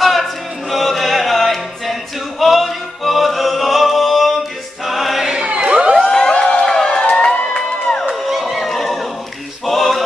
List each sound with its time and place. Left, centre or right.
0.0 s music: centre
5.2 s crowd: centre
5.5 s crowd: right
6.0 s a sound: centre
8.1 s music: centre
9.7 s male singing: centre